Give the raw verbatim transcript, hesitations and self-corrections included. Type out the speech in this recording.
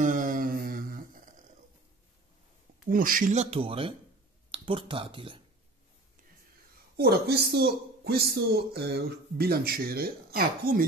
Un oscillatore portatile. Ora questo, questo eh, bilanciere ha come